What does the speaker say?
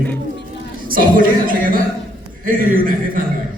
สองคนนี้เป็นไงบ้างให้รีวิวหนังให้ฟังหน่อย